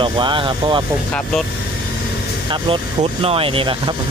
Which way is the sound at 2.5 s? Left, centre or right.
Right.